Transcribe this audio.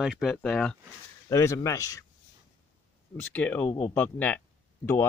Mesh bit there. There is a mesh mosquito or bug net door.